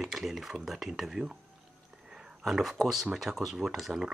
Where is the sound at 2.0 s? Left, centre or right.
Centre.